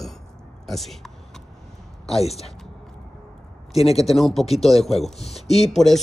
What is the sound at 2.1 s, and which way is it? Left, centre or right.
Speech, left.